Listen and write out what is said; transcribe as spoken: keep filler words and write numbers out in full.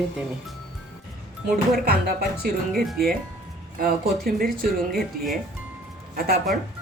घेते मी. मुठभर कांदापात चिरून घेतली आहे, कोथिंबीर चिरून घेतली आहे. आता आपण.